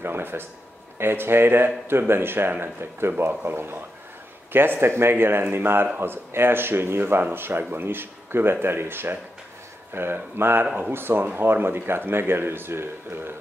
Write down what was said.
A MEFESZ egy helyre többen is elmentek több alkalommal. Kezdtek megjelenni már az első nyilvánosságban is követelések, már a 23-át megelőző.